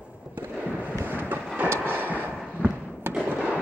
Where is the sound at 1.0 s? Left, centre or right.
Right.